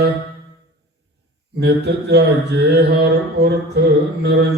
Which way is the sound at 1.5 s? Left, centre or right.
Right.